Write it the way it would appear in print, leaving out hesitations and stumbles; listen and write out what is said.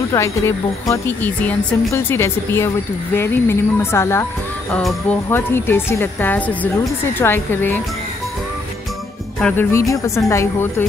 Try करें, बहुत ही easy and simple C recipe है with very minimum मसाला, बहुत ही टेस्टी लगता है। सो ज़रूर इसे ट्राई करें। और अगर वीडियो पसंद आई हो तो।